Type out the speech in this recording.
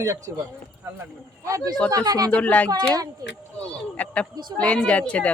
কত সুন্দর লাগছে, একটা প্লেন যাচ্ছে।